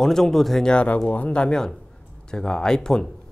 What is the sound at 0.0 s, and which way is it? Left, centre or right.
Speech, centre.